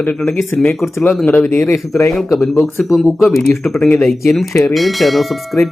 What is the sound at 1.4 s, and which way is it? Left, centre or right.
Speech, left.